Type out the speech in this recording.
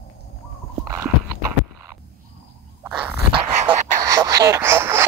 (no speech)